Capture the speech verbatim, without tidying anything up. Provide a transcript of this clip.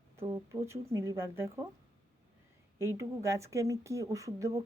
তো প্রচুর মিলিবাগ দেখো। এইটুকু গাছকে আমি কি ওষুধ দেবো?